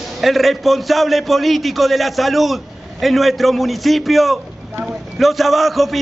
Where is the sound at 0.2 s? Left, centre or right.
Centre.